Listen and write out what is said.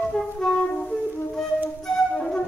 (no speech)